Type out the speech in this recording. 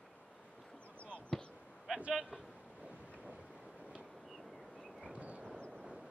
Better.